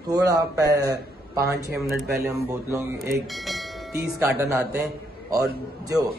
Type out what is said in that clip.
थोड़ा 5-6 मिनट पहले हम बोतलों की एक 30 कार्टन आते हैं और जो।